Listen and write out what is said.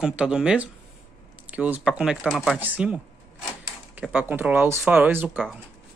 Computador mesmo, que eu uso para conectar na parte de cima, que é para controlar os faróis do carro.